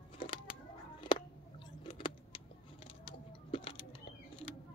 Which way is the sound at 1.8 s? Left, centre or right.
Left.